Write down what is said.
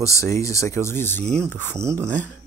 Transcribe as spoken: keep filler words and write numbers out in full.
Vocês, esse aqui é os vizinhos do fundo, né?